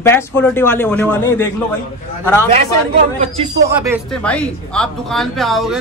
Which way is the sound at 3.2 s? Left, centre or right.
Centre.